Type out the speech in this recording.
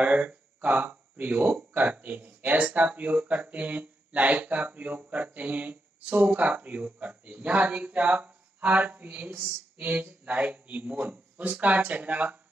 का प्रयोग करते हैं, एस का प्रयोग करते हैं, लाइक का प्रयोग करते हैं, सो का प्रयोग करते हैं। यहाँ देखिए आप, her face is like the moon, उसका चेहरा।